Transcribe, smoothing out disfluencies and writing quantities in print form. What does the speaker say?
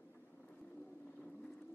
(no speech)